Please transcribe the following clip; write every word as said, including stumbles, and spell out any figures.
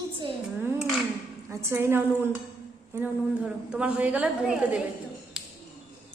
হুম, আচ্ছা, এই নাও নুন, এই নাও নুন ধরো। তোমার হয়ে গেলে বুনুকে দেবে।